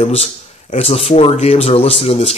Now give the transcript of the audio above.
And it's the four games that are listed in this.